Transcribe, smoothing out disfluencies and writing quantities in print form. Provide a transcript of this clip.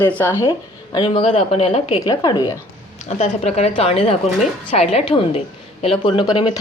द्यायचं आहे आणि मगच आपण याला केकला काढूया. आता अशा प्रकारे चाळणी झाकून मी साईडला ठेवून देईल. याला पूर्णपणे मी.